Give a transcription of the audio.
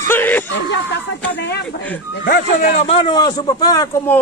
Ya está falta de hambre. Bésale la mano a su papá como.